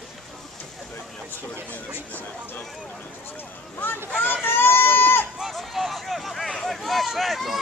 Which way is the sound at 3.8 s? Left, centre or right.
Left.